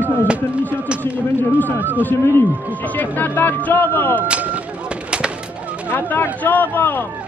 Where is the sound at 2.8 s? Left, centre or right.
Left.